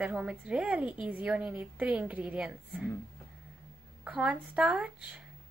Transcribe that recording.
At home, it's really easy. You only need 3 ingredients. Cornstarch,